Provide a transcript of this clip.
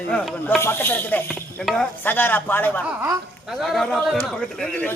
இதோ பக்கத்துல இருக்குது. எங்க? சகாரா பாலைவனம். சகாரா பக்கத்துல இருக்குது.